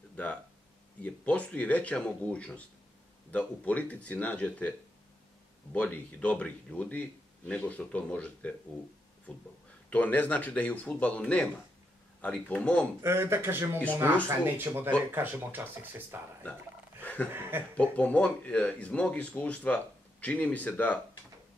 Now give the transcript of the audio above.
Da postoji veća mogućnost da u politici nađete boljih i dobrih ljudi nego što to možete u fudbalu. To ne znači da i u fudbalu nema, ali po mom Da kažemo monaha, nećemo da kažemo časnih sestara. Da. Iz mog iskustva čini mi se da